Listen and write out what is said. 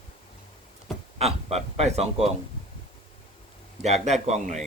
อ่ะปัดไพ่สองกอง อยากได้กองไหน